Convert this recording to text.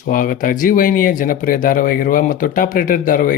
ಸ್ವಾಗತ. ಜಿ ವಾಹಿನಿಯ ಜನಪ್ರಿಯ ಧಾರಾವಾಹಿಗಿರುವ ಮತ್ತು ಟಾಪ್ ರೇಟೆಡ್ ಧಾರಾವಾಹಿ.